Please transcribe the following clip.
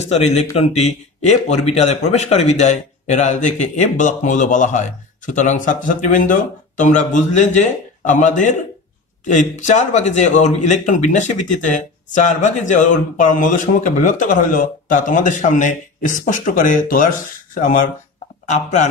স্তরে ইলেকট্রনটি এফ অরবিটালে প্রবেশ করে বিধায় এদেরকে এফ ব্লক মৌল বলা হয়। সুতরাং ছাত্রছাত্রীবৃন্দ, তোমরা বুঝলে যে আমাদের এই চার ভাগে যে ইলেকট্রন বিন্যাসের ভিত্তিতে চার ভাগে যে মৌলসমূহকে বিভক্ত করা হলো তা তোমাদের সামনে স্পষ্ট করে তোলার আমার আপ্রাণ।